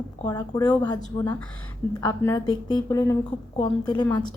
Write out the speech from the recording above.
কড়া করেও ভাজবো না। আপনারা দেখতেই পেলেন আমি খুব কম তেলে মাছটা।